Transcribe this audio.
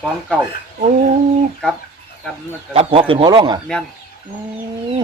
29 โอ้ กับ กลับหัวขึ้นหัวลงอ่ะ แม่น อื